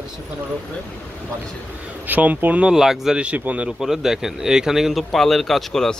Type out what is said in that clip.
সম্পূর্ণ লাক্সারি শিফনের উপরে দেখেন, এইখানে কিন্তু পালের কাজ করা আছে।